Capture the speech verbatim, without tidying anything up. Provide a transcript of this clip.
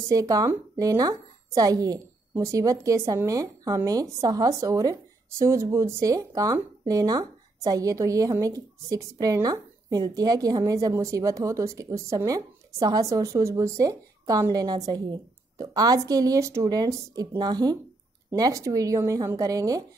से काम लेना चाहिए। मुसीबत के समय हमें साहस और सूझबूझ से काम लेना चाहिए। तो ये हमें सिक्स प्रेरणा मिलती है कि हमें जब मुसीबत हो तो उसके उस समय साहस और सूझबूझ से काम लेना चाहिए। तो आज के लिए स्टूडेंट्स इतना ही। नेक्स्ट वीडियो में हम करेंगे।